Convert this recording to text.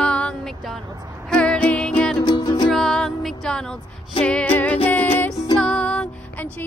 Wrong, McDonald's. Hurting animals is wrong, McDonald's. Share this song and change.